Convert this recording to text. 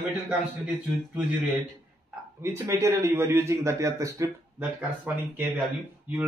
Material constant is 208. Which material you are using, that is the strip, that corresponding K value you will.